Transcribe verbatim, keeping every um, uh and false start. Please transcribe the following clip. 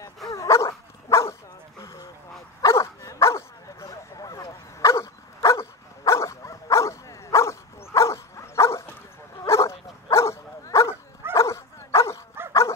Rosszalkodó vagy, nem?